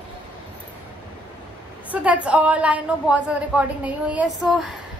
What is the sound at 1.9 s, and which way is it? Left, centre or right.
A woman's voice, centre.